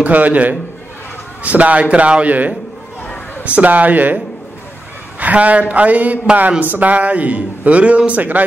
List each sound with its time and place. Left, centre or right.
0.0 s a man's voice: right
5.2 s a man's voice: right